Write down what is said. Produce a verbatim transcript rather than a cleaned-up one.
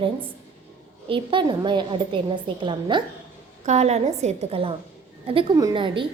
Friends, இப்போ நம்ம அடுத்து என்ன சேர்க்கலாம்னா காளானை சேர்த்துக்கலாம். அதுக்கு முன்னாடி.